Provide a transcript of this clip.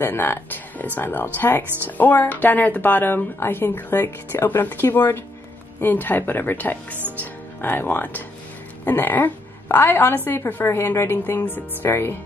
Then that is my little text. Or down here at the bottom, I can click to open up the keyboard and type whatever text I want in there. But I honestly prefer handwriting things. It's very